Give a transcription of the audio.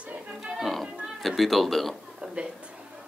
Oh, a bit older. A bit.